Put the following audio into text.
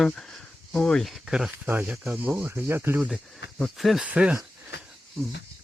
Ой, краса яка, Боже, як люди. Ну це все.